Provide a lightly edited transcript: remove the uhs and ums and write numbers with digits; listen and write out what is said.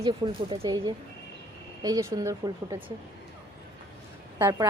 যে ফুল ফুটেছে, এই যে সুন্দর ফুল ফুটেছে। তারপর।